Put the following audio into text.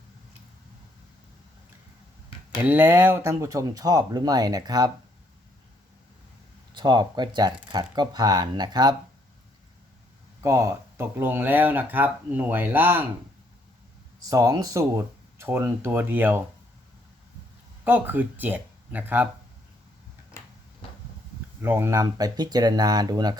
เห็นแล้วท่านผู้ชมชอบหรือไม่นะครับ ชอบก็จัดขัดก็ผ่านนะครับ ก็ตกลงแล้วนะครับ หน่วยล่าง 2 สูตรชนตัวเดียว ก็คือ 7 นะครับ ลองนำไปพิจารณาดูนะ